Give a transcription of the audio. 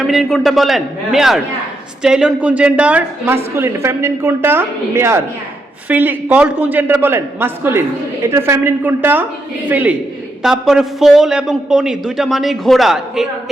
Feminine কোনটা বলেন? মেয়ার। স্টেলিয়ন কোন gender? Masculine. Feminine কোনটা? মেয়ার। ফিলি কল্ট কোন জেন্ডার বলেন? মাস্কুলিন। এটার ফেমিনিন কোনটা? ফিলি। তারপরে ফোল এবং পনি দুইটা মানেই ঘোড়া।